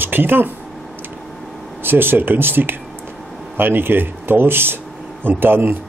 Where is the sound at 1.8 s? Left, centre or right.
Right.